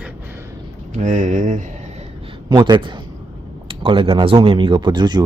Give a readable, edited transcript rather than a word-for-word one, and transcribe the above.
Młotek kolega na Zoomie mi go podrzucił.